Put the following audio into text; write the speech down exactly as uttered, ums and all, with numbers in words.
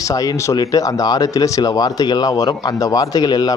சாயின்னு சொல்லிட்டு அந்த ஆரத்தியில் சில வார்த்தைகள்லாம் வரும். அந்த வார்த்தைகள் எல்லாம்.